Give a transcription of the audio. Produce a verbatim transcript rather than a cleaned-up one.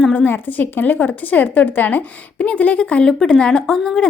നമ്മൾ നേരത്തെ ചിക്കനിൽ കുറച്ച് ചേർത്ത് കൊടുത്താണ്. പിന്നെ ഇതിലേക്ക് കല്ലുപ്പിടുന്നതാണ് ഒന്നും കൂടെ.